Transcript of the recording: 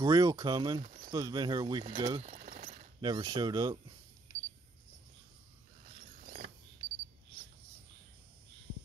Grill coming. Supposed to have been here a week ago. Never showed up.